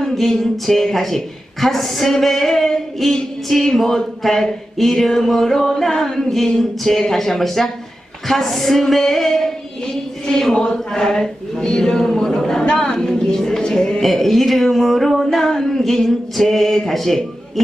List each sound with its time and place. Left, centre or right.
0.0 s a woman's voice: centre
14.0 s a sound: centre
15.2 s a woman's voice: centre